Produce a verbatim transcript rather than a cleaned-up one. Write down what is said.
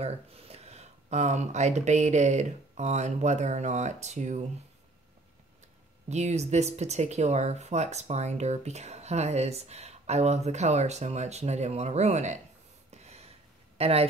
Um, I debated on whether or not to use this particular Flexbinder because I love the color so much and I didn't want to ruin it. And I